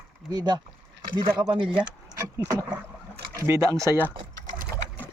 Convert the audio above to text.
Bida. Bida ka pamilya. Bida ang saya.